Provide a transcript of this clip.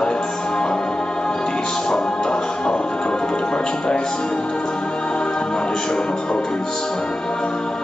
Maar die is vandaag al te kopen bij de merchandise. Ik weet niet of die na de show nog ook is, maar.